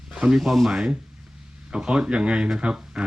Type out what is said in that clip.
มันมีความหมาย กับเขาอย่างไงนะครับ